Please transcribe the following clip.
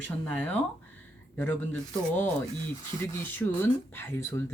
보셨나요? 여러분들도 이 기르기 쉬운 바위솔.